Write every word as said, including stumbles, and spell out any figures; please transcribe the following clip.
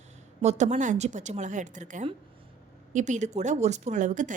மொத்தமாக நான் அஞ்சு பச்சை மிளகாய் எடுத்திருக்கேன். இப்போ இது கூட ஒரு ஸ்பூன் அளவுக்கு.